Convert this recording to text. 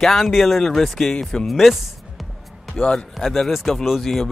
Can be a little risky. If you miss, you are at the risk of losing your